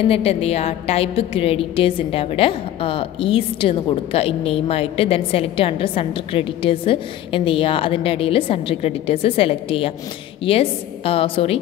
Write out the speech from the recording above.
എന്നിട്ട് എന്ത് ചെയ്യുക? ടൈപ്പ് ക്രെഡിറ്റേഴ്സിന്റെ അവിടെ ഈസ്റ്റ് എന്ന് കൊടുക്കുക in നെയിമായിട്ട്. Then select under sundry creditors. എന്ത് ചെയ്യുക? അതിന്റെ അടിയിൽ sundry creditors select ചെയ്യുക. Yes, sorry.